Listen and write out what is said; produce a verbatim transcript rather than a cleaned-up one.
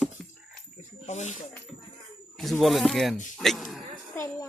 কিছু বলেন জ্ঞান।